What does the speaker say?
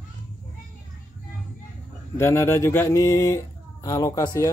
Dan ada juga ini alokasia.